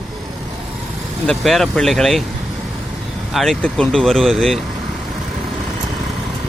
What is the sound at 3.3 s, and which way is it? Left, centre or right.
Speech, centre.